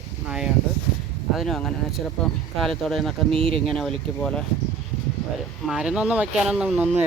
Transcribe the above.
നായയുണ്ട്. അതിനും അങ്ങനെ ചിലപ്പം കാലത്തോടെ നിന്നൊക്കെ നീരിങ്ങനെ ഒലിക്കും പോലെ വരും. മരുന്നൊന്നും വയ്ക്കാനൊന്നും നിന്ന്.